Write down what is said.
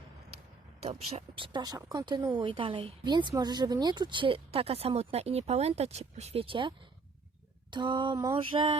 Dobrze, przepraszam, kontynuuj dalej. Więc może, żeby nie czuć się taka samotna i nie pałętać się po świecie, to może.